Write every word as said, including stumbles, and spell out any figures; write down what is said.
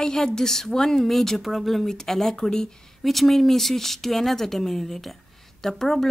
I had this one major problem with Alacritty which made me switch to another terminal editor. The problem